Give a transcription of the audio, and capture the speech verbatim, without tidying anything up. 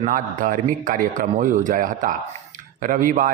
ધાર્મિક કાર્યક્રમો યોજાયા હતા. રવિવાર.